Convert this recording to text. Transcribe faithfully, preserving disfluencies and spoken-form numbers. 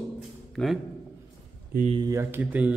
né? E aqui tem